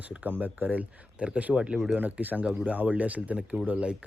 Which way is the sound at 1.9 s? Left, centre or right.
Right.